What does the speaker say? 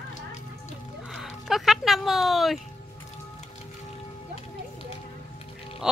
Có khách Năm ơi.